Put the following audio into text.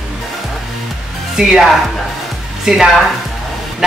Sila. Sina.